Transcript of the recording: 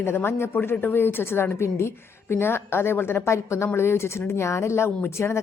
അത് മഞ്ഞപ്പൊടി ഇട്ടിട്ട് വേവിച്ച് വെച്ചതാണ് പിണ്ടി. പിന്നെ അതേപോലെ തന്നെ പരിപ്പ് നമ്മൾ വേവിച്ച് വെച്ചിട്ടുണ്ട്. ഞാനല്ല, ഉമ്മച്ചിയാണ്.